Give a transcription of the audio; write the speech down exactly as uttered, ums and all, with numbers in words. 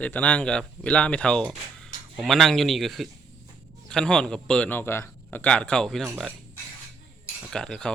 ใส่ตะนางก็เวลาไม่เท่า ผมมานั่งอยู่นี่ก็คือ คันฮ้อนก็เปิดออกก็อากาศเข้าพี่น้องบัดนี้ อากาศก็เข้า